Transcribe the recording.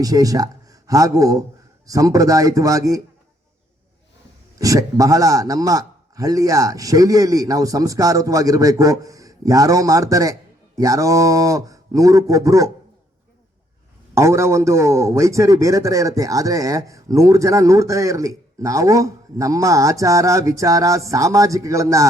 ವಿಶೇಷ ಹಾಗೂ ಸಂಪ್ರದಾಯಿತವಾಗಿ ಬಹಳ ನಮ್ಮ ಹಳ್ಳಿಯ ಶೈಲಿಯಲ್ಲಿ ನಾವು ಸಂಸ್ಕಾರಯುತವಾಗಿರಬೇಕು. ಯಾರೋ ಮಾಡ್ತಾರೆ, ಯಾರೋ ನೂರಕ್ಕೊಬ್ಬರು ಅವರ ಒಂದು ವೈಖರಿ ಬೇರೆ ಥರ ಇರುತ್ತೆ. ಆದರೆ 100 ಜನ 100 ಥರ ಇರಲಿ, ನಾವು ನಮ್ಮ ಆಚಾರ ವಿಚಾರ ಸಾಮಾಜಿಕಗಳನ್ನು.